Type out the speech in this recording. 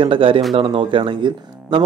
കാര്യം എന്താണെന്ന് നോക്കുകയാണെങ്കിൽ, നമുക്ക്